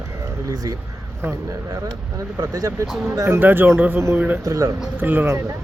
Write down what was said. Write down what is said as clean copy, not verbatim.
Release ചെയ്യും. പിന്നെ വേറെ അങ്ങനെ പ്രത്യേകിച്ച് അപ്ഡേറ്റ്സ് ഒന്നും വേറെ. എന്താ ജോണർ ഓഫ് മൂവിയുടെ? ത്രില്ലർ. ത്രില്ലറാണ്.